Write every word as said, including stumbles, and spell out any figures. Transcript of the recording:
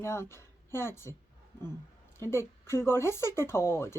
해야지. 음. 근데 그걸 했을 때 더 이제.